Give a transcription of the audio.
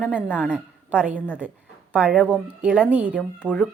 ഗുണമെന്നാണ് പറയുന്നത്. പഴവും ഇളനീരും.